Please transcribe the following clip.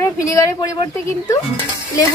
ভিনেগারের পরিবর্তে কিন্তু লেবু।